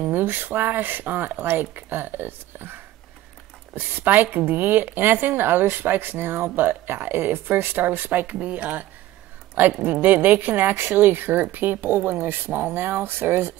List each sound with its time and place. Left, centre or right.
0.0 s a woman's voice: right
9.8 s a woman's voice: right